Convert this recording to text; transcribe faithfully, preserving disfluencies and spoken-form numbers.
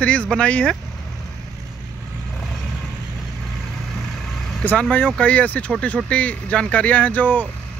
Series बनाई है। किसान भाइयों, कई ऐसी छोटी छोटी जानकारियां हैं जो।